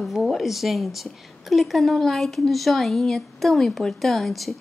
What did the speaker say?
Favor, gente, clica no like, no joinha, é tão importante.